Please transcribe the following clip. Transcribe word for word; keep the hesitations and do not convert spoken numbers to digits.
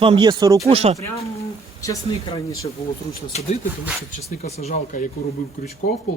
Вам є сорокуша. Це прям часник раніше було зручно садити, тому що часника сажалка, яку робив Крючков.